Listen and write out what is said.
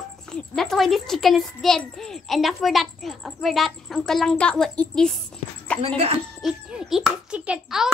That's why this chicken is dead. And after that, Uncle Langga will eat this Langga. Eat this chicken. Oh.